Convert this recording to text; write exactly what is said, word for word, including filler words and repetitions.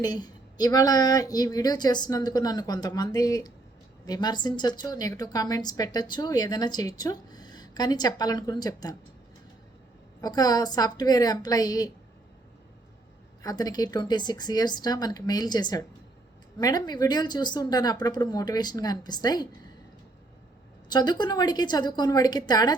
ఇవాళ ఈ వీడియో చేస్తున్నందుకు నన్ను కొంతమంది విమర్శించవచ్చు, నెగిటివ్ కామెంట్స్ పెట్టచ్చు, ఏదైనా చేయొచ్చు. కానీ చెప్పాలనుకుని చెప్తాను. ఒక సాఫ్ట్వేర్ ఎంప్లాయీ, అతనికి ట్వంటీ సిక్స్ ఇయర్స్న మనకి మెయిల్ చేశాడు. మేడం, మీ వీడియోలు చూస్తూ ఉంటాను, అప్పుడప్పుడు మోటివేషన్గా అనిపిస్తాయి. చదువుకున్న వాడికి చదువుకోని వాడికి తేడా.